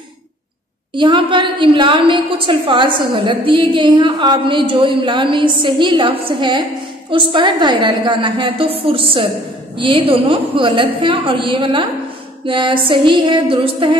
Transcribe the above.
यहाँ पर इमला में कुछ अल्फाज गलत दिए गए हैं, आपने जो इमला में सही लफ्ज है उस पर दायरा लगाना है। तो फुर्सत, ये दोनों गलत हैं और ये वाला सही है, दुरुस्त है।